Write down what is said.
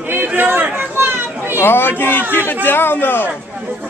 Oh, can you keep it down though?